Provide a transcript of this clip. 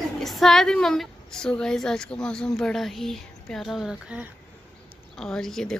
शायद ही mummy. So guys आज का मौसम बड़ा ही प्यारा हो रखा है और ये देखो।